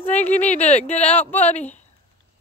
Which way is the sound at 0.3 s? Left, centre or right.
Centre.